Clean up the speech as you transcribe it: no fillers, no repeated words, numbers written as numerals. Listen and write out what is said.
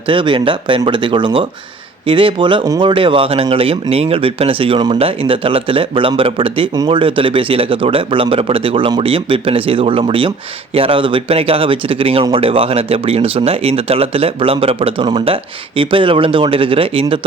தேவையண்டா பயன்படுத்தி கொள்ளுங்க. இதே போல் உங்களுடைய வாகனங்களையும் நீங்கள் விற்பனை செய்யணுமெண்டா இந்த தளத்தில் விளம்பரப்படுத்தி உங்களுடைய தொலைபேசி இலக்கத்தோடு விளம்பரப்படுத்தி கொள்ள முடியும், விற்பனை செய்து கொள்ள முடியும். யாராவது விற்பனைக்காக வச்சிருக்கிறீங்க உங்களுடைய வாகனத்தை அப்படின்னு சொன்னால் இந்த தளத்தில் விளம்பரப்படுத்தணுமெண்டா இப்போ இதில் விழுந்து கொண்டிருக்கிற இந்த